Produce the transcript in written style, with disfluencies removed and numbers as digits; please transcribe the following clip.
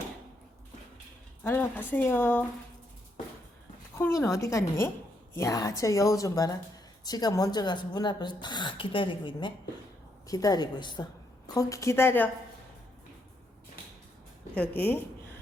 얼른 가세요. 콩이는 어디 갔니? 야, 저 여우 좀 봐라. 지가 먼저 가서 문 앞에서 다 기다리고 있네. 기다리고 있어. 거기 기다려. 여기.